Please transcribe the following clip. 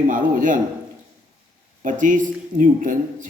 મારું વજન 25 ન્યૂટન છે.